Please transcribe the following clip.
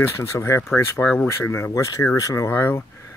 Instance of Half Price Fireworks in West Harrison, Ohio.